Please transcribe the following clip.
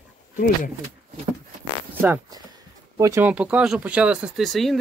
Друзі, все. Потім вам покажу, почали нестися.